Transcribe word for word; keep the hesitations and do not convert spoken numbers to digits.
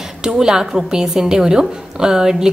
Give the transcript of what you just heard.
To lakh റുപ്പീസിന്റെ ഒരു.